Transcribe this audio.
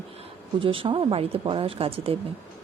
পুজোর সময় বাড়িতে পরার কাজে দেবে।